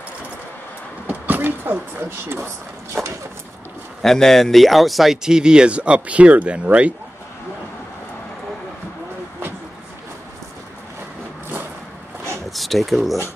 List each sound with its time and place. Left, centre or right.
1.0 s speech: right
4.0 s speech: centre; by 6.9 s right
12.4 s a sound: centre